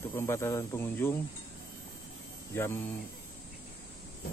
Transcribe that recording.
Untuk pembatasan pengunjung jam.